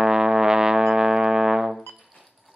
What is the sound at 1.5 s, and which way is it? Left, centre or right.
Brass instrument, centre.